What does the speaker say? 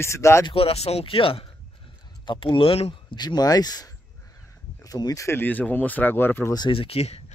Felicidade, coração aqui, ó. Tá pulando demais. Eu tô muito feliz. Eu vou mostrar agora pra vocês aqui.